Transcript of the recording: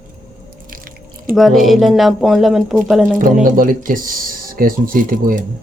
Bali, ilan lang po ang laman po pala ng From ganyan. Novaliches, Quezon City po yan.